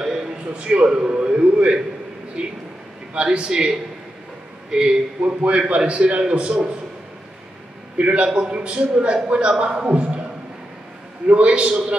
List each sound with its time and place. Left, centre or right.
0.0 s a sound: centre
0.5 s a man's voice: right
5.2 s a man's voice: right
8.0 s a man's voice: right
11.2 s a man's voice: right